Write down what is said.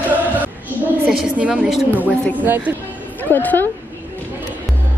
Сега ще снимам нещо много ефектно. Кое е това?